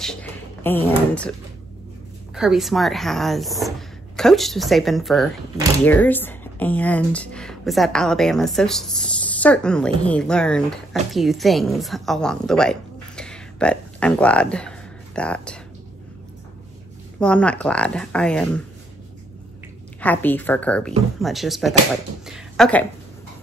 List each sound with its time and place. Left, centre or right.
0.0 s speech: centre
2.3 s a woman's voice: centre
17.2 s a woman's voice: centre
20.0 s a woman's voice: centre
22.2 s a sound: centre